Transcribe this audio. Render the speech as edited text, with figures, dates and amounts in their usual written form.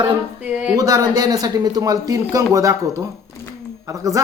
उदाहरण देण्यासाठी मी तुम्हाला 3 कंगवा दाखवतो. आता.